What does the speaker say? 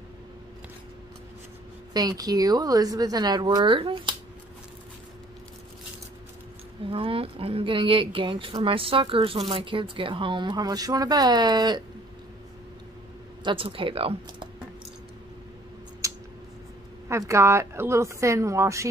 Thank you, Elizabeth and Edward. Well, I'm gonna get ganked for my suckers when my kids get home. How much you want to bet? That's okay, though. I've got a little thin washi.